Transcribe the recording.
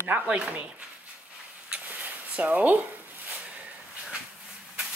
Not like me. So,